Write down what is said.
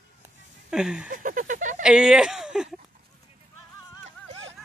Iya.